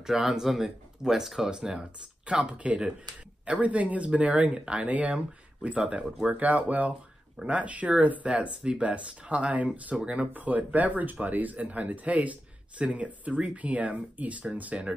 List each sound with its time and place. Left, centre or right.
0.0 s speech: centre
1.5 s speech: centre; by 14.8 s right